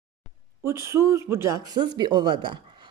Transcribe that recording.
Uçsuz bucaksız bir ovada.